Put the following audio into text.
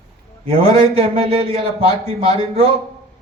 ఎవరైతే ఎమ్మెల్యేలు ఇలా పార్టీ మారినరో.